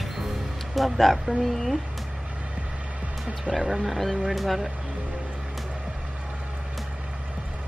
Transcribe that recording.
Love that for me. It's whatever, I'm not really worried about it.